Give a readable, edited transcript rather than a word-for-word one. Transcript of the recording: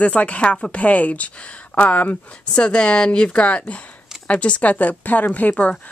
It's like half a page. So then you've got, I've just got the pattern paper.